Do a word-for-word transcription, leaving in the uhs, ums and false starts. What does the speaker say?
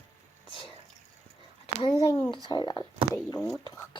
아주 환상인도 살라는데 이런 것도 갖게.